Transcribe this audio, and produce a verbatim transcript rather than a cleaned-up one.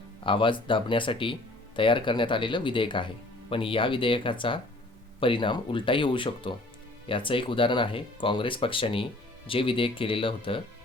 आवाज दाबण्यासाठी तयार करण्यात आलेलं विधेयक आहे. पण या विधेयकाचा परिणाम उलटाही होऊ शकतो. याचं एक उदाहरण आहे, काँग्रेस पक्षाने जे विधेयक केलेलं होतं.